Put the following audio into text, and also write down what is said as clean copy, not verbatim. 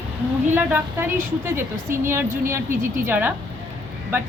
মহিলা ডাক্তারই শুতে যেত, senior junior PGT যারা, বাট।